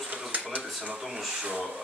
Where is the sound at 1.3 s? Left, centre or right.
Right.